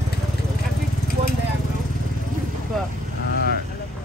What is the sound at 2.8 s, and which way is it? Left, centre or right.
Speech, centre.